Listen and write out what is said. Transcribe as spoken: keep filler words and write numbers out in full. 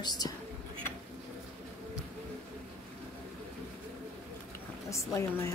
Let's lay them out.